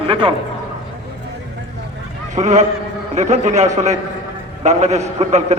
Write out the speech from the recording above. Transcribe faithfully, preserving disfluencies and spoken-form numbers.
লিটন, শুরু লিটন, যিনি আসলে বাংলাদেশ ফুটবল।